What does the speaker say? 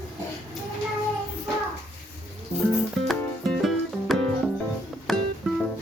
(no speech)